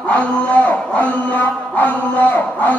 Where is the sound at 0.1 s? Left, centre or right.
Left.